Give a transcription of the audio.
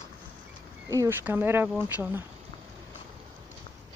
I już kamera włączona.